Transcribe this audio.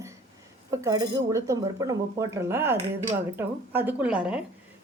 இப்போ கடுகு உளுத்தம் பருப்பு நம்ம போட்டுடலாம். அது இதுவாகட்டும். அதுக்குள்ளார.